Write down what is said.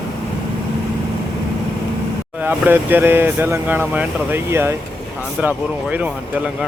આપણે અત્યારે તેલંગાણામાં એન્ટર થઈ ગયા છે. આંધ્રા પૂરું કર્યું અને તેલંગાણા.